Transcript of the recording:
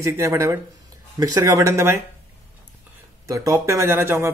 सीखते हैं फटाफट। मिक्सर का बटन दबाएं तो टॉप पे मैं जाना चाहूंगा।